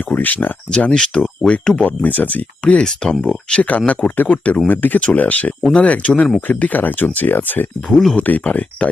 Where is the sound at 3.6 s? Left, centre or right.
Left.